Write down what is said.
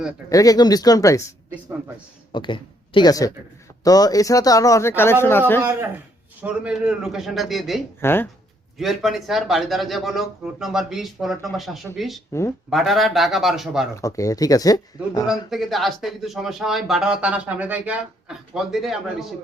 এটা কি একদম discount price? Discount price. ওকে, ঠিক আছে। তো এছাড়া তো আরো অনেক কালেকশন আছে। আমার শোরুমের লোকেশনটা দিয়ে দেই। হ্যাঁ। Jewel furniture, Baridhara J block, road number 20, plot number 720, Bhatara, Dhaka 1212। ওকে, ঠিক আছে। দূর দূরান্ত থেকে আসতে যদি সমস্যা হয়, ভাটারা থানার সামনে থেকে কল দিলে আমরা রিসিভ।